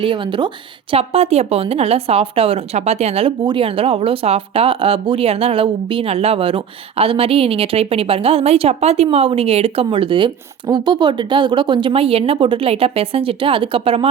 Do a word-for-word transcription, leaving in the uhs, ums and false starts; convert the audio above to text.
வெளியே வந்துடும். சப்பாத்தி அப்போ வந்து நல்லா சாஃப்டாக வரும். சப்பாத்தியாக இருந்தாலும் பூரியாக இருந்தாலும் அவ்வளோ சாஃப்டாக, பூரியாக இருந்தால் நல்லா உப்பி நல்லா வரும். அது மாதிரி நீங்கள் ட்ரை பண்ணி பாருங்கள். அது மாதிரி சப்பாத்தி மாவு நீங்கள் எடுக்கும் பொழுது உப்பு போட்டுட்டு அது கூட கொஞ்சமாக எண்ணெய் போட்டுட்டு லைட்டாக பிசைஞ்சிட்டு அதுக்கப்புறமா.